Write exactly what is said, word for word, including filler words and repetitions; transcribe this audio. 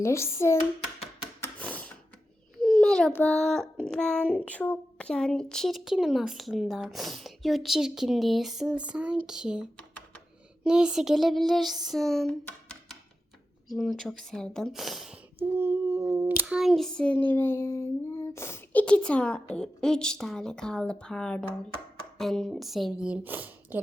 Gelebilirsin. Merhaba, ben çok yani çirkinim aslında. Yok, çirkin değilsin sanki. Neyse, gelebilirsin. Bunu çok sevdim. Hmm, hangisini beğendim? İki tane, üç tane kaldı pardon. En sevdiğim.